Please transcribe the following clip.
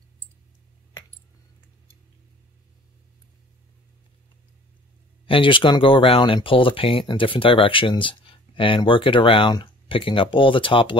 And you're just going to go around and pull the paint in different directions and work it around, picking up all the top